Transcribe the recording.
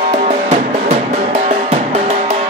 (no speech)